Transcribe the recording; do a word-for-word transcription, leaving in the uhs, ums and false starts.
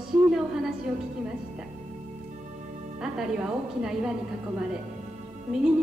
思議なお話を聞きました。辺りは大きな岩に囲まれ、右に。